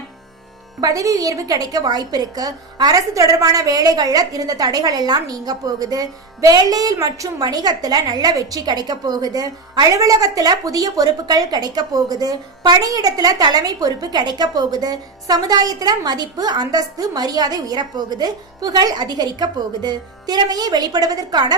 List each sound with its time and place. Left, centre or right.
0.8 s a woman's voice: right